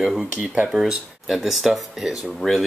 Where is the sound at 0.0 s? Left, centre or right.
Centre.